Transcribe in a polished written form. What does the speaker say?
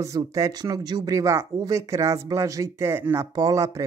Dozu tečnog đubriva uvek razblažite na pola pre.